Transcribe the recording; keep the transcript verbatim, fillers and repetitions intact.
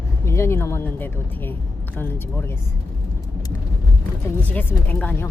일 년이 넘었는데도 어떻게 그러는지 모르겠어. 아무튼 인식했으면 된 거 아니요.